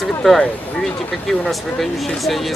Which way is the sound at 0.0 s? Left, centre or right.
Centre.